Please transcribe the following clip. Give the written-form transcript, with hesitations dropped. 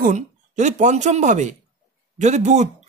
দেখুন, যদি পঞ্চম ভাবে যদি বুধ